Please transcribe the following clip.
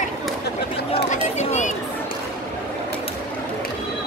Continue, continue.